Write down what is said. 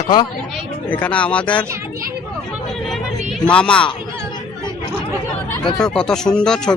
দেখো এখানে আমাদের মামা, দেখো কত সুন্দর ছবি।